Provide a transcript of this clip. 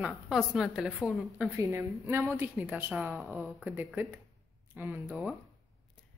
Na, a sunat telefonul, în fine, ne-am odihnit așa cât de cât, amândouă.